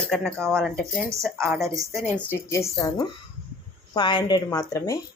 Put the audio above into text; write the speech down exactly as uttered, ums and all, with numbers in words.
ఎవరికన్నా కావాలంటే friends, order ఇస్తే నేను స్టిచ్ చేస్తాను. ఫైవ్ హండ్రెడ్ మాత్రమే.